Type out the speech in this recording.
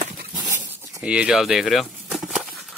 ये जो आप देख रहे हो।